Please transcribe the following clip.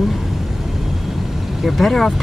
You're better off.